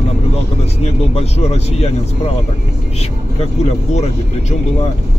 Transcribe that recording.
Наблюдал, когда снег был большой, россиянин справа так, как пуля в городе. Причем была